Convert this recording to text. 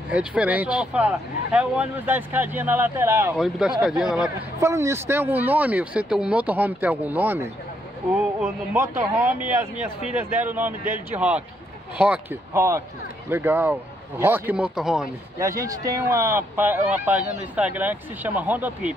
É diferente. O pessoal fala, é o ônibus da escadinha na lateral. Ônibus da escadinha na lateral. Falando nisso, tem algum nome? O motorhome tem algum nome? O motorhome, as minhas filhas deram o nome dele de Rock. Rock. Rock. Legal. Rock Motorhome. E a gente tem uma página no Instagram que se chama Rondotrip.